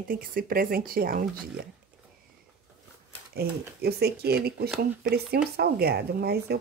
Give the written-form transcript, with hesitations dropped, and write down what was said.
Tem que se presentear um dia. Eu sei que ele custa um precinho salgado, mas eu